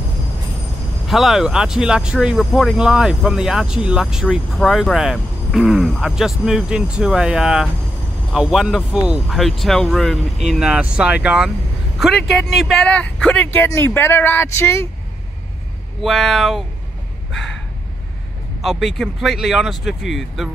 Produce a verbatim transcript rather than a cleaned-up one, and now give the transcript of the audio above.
Hello, Archie Luxury reporting live from the Archie Luxury Program. I've just moved into a, uh, a wonderful hotel room in uh, Saigon. Could it get any better? Could it get any better, Archie? Well, I'll be completely honest with you. The